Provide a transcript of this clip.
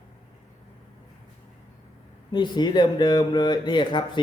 นี่สีเดิมๆเลยนี่ครับ